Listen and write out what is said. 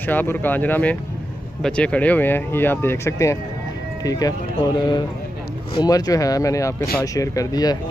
शाहपुर कांजरा में बच्चे खड़े हुए हैं, ये आप देख सकते हैं, ठीक है। और उम्र जो है मैंने आपके साथ शेयर कर दी है।